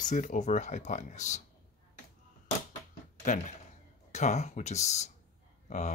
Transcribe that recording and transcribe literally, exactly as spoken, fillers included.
Opposite over hypotenuse. Then K, which is um,